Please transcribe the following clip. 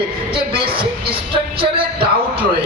যে basic স্ট্রাকচারে doubt রয়েছে।